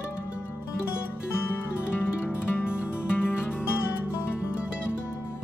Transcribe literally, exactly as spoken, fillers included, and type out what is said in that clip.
(no speech)